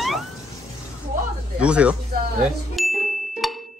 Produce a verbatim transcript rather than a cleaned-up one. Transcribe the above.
누구세요? 네?